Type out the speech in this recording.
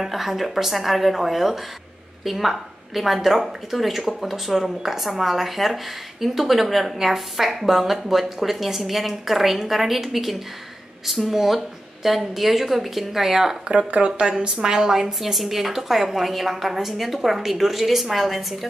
100% argan oil, 5 drop itu udah cukup untuk seluruh muka sama leher. Ini tuh bener-bener ngefek banget buat kulitnya Cynthian yang kering, karena dia tuh bikin smooth dan dia juga bikin kayak kerut-kerutan smile lines-nya Cynthian itu kayak mulai ngilang karena Cynthian tuh kurang tidur, jadi smile lines itu.